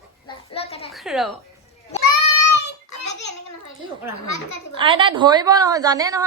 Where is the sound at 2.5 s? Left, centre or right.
Left.